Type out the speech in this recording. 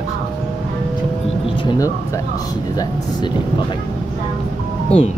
112在汐止站408。